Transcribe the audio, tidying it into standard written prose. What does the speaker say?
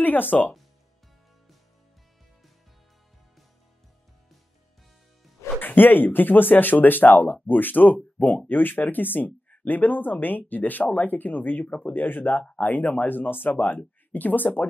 Liga só. E aí, o que você achou desta aula? Gostou? Bom, eu espero que sim. Lembrando também de deixar o like aqui no vídeo para poder ajudar ainda mais o nosso trabalho. E que você pode